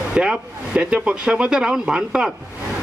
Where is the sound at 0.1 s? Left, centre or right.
Centre.